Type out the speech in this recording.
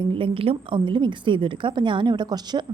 ഏതെങ്കിലും ഒന്നിൽ മിക്സ് ചെയ്തെടുക്കുക. അപ്പോൾ ഞാനിവിടെ കുറച്ച്